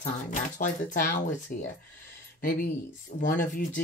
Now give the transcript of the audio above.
Time. That's why the Tower's here. Maybe one of you did.